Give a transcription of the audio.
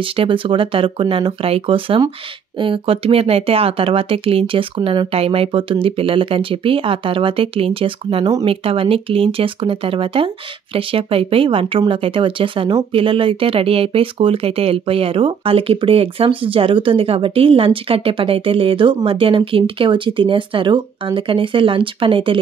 Vegetables కూడా తరుక్కున్నాను fry కోసం. కొత్తిమీరనైతే ఆ తర్వాతే క్లీన్ చేసుకున్నాను, టైం అయిపోతుంది పిల్లలకని చెప్పి ఆ తర్వాతే క్లీన్ చేసుకున్నాను. మిగతావన్నీ క్లీన్ చేసుకున్న తర్వాత ఫ్రెష్ అప్ అయిపోయి వంట రూమ్లోకి అయితే వచ్చేసాను. పిల్లలు అయితే రెడీ అయిపోయి స్కూల్కి అయితే వెళ్ళిపోయారు. వాళ్ళకి ఇప్పుడు ఎగ్జామ్స్ జరుగుతుంది కాబట్టి లంచ్ కట్టే పని అయితే లేదు, మధ్యాహ్నంకి ఇంటికే వచ్చి తినేస్తారు. అందుకనేసి లంచ్ పని అయితే